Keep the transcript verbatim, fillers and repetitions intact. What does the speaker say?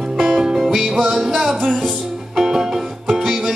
We were lovers, but we were